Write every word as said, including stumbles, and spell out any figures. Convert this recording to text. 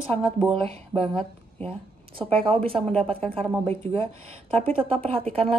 Sangat boleh banget ya, supaya kamu bisa mendapatkan karma baik juga. Tapi tetap perhatikanlah.